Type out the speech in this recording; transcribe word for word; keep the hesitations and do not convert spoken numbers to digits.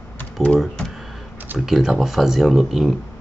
Por, porque ele estava fazendo em.